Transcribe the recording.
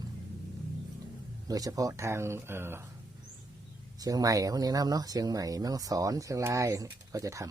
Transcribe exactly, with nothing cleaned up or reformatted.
โดยเฉพาะทางเอ่อ เชียงใหม่พวกนี้นะครับเนาะเชียงใหม่แม่ฮ่องสอนเชียงรายก็จะทำ